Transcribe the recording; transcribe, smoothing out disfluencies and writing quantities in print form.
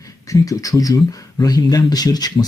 Çünkü çocuğun rahimden dışarı çıkması.